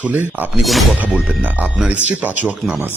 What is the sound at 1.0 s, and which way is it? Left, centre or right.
A man's voice, centre.